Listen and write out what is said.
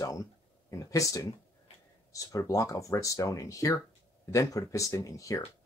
In the piston. So put a block of redstone in here, then put a piston in here.